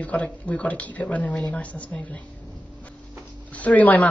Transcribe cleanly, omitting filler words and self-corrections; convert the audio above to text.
We've got to keep it running really nice and smoothly. Through my